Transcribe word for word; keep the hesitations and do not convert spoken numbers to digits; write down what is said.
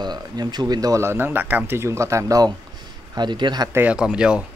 ខ្ញុំឈូ Windows ឥឡូវហ្នឹងដាក់កម្មវិធីជូនគាត់តែម្ដងហើយទៅទៀតហាត់ទេឲ្យគាត់មកយក។